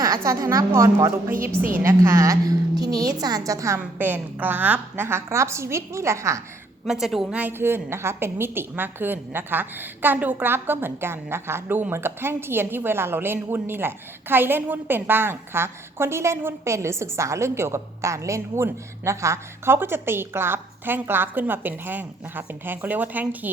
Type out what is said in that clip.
อาจารย์ธนพรหมอดูไพ่ยิปซีนะคะ ทีนี้อาจารย์จะทำเป็นกราฟนะคะ กราฟชีวิตนี่แหละค่ะ มันจะดูง่ายขึ้นนะคะ เป็นมิติมากขึ้นนะคะ การดูกราฟก็เหมือนกันนะคะ ดูเหมือนกับแท่งเทียนที่เวลาเราเล่นหุ้นนี่แหละ ใครเล่นหุ้นเป็นบ้างคะ คนที่เล่นหุ้นเป็นหรือศึกษาเรื่องเกี่ยวกับการเล่นหุ้นนะคะ เขาก็จะตีกราฟแท่งกราฟขึ้นมาเป็นแท่งนะคะ เป็นแท่งเขาเรียกว่าแท่งเทียน